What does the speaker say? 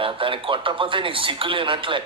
దాన్ని కొట్టకపోతే నీకు సిగ్గు లేనట్లే.